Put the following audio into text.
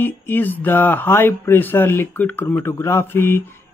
Is the high pressure liquid chromatography.